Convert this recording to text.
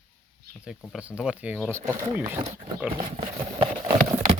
Оцей компресор. Давайте я його розпакую, зараз покажу.